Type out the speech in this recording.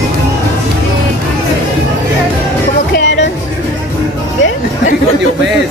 ¿Cómo quedaron? ¿Bien? Con Diomedes.